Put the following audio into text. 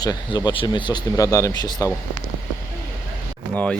Zobaczymy, co z tym radarem się stało. No i